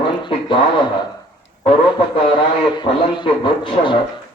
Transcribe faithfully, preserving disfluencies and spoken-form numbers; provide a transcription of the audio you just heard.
ದುಹಂತಿ ಗಾವಃ ಪರೋಪಕಾರಾಯ ಫಲಂತಿ ವೃಕ್ಷಃ.